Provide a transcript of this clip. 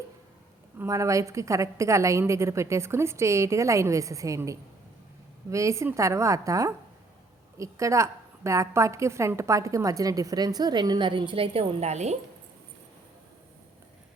మన వైపుకి కరెక్ట్గా లైన్ దగ్గర పెట్టేసుకుని స్ట్రేట్గా లైన్ వేసేసేయండి. వేసిన తర్వాత ఇక్కడ బ్యాక్ పార్ట్కి ఫ్రంట్ పార్ట్కి మధ్యన డిఫరెన్స్ 2.5 ఇంచులు అయితే ఉండాలి.